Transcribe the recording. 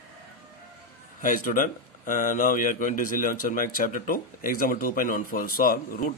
Hi student, now we are going to see 11 Math chapter 2, example 2.14. Solve root.